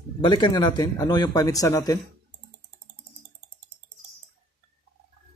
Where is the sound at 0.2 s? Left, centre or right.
Centre.